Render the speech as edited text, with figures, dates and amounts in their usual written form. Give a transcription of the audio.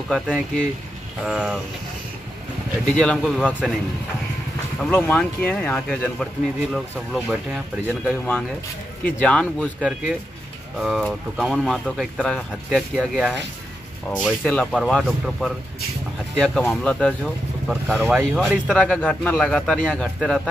कहते हैं कि डीजल हमको विभाग से नहीं मिलता है। हम लोग मांग किए हैं, यहाँ के जनप्रतिनिधि लोग सब लोग बैठे हैं, परिजन का भी मांग है कि जानबूझ करके टुकामन महतो का एक तरह का हत्या किया गया है और वैसे लापरवाह डॉक्टर पर हत्या का मामला दर्ज हो, उस पर कार्रवाई हो और इस तरह का घटना लगातार यहाँ घटते रहता है।